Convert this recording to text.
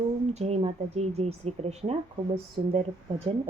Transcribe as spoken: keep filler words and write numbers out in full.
જય માતાજી, જય શ્રી કૃષ્ણ. ખૂબ જ સુંદર ભજન.